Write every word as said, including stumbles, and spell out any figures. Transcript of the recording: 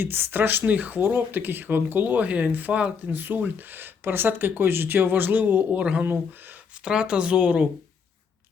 Від страшних хвороб, таких як онкологія, інфаркт, інсульт, пересадка якогось життєво важливого органу, втрата зору.